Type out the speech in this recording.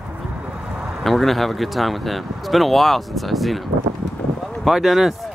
And we're gonna have a good time with him. It's been a while since I've seen him. Bye, Dennis.